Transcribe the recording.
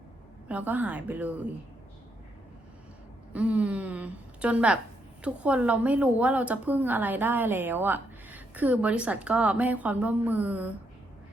แล้วก็หายไปเลย จนแบบทุกคนเราไม่รู้ว่าเราจะพึ่งอะไรได้แล้วอะ่ะ คือบริษัทก็ไม่ให้ความร่วมมือ